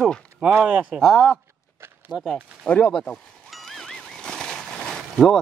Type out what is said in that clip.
માવો છે? હા. બતાય. અરે બતાવ. જો.